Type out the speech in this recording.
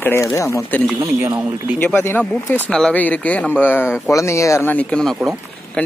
கிடையாது, அது தெரிஞ்சுக்கணும். இங்கே நான் உங்களுக்கு இங்கே பார்த்தீங்கன்னா பூட் ஸ்பேஸ் நல்லாவே இருக்குது. நம்ம குழந்தைங்க யாருன்னா நிற்கணும்னா கூட.